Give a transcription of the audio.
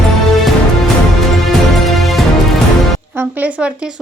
અંકલેશ્વરથી.